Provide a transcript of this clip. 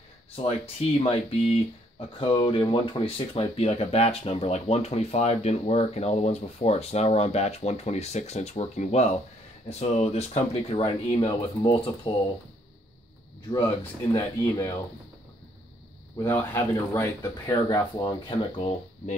So like T might be a code and 126 might be like a batch number, like 125 didn't work and all the ones before it. So now we're on batch 126 and it's working well. And so this company could write an email with multiple drugs in that email without having to write the paragraph long chemical name.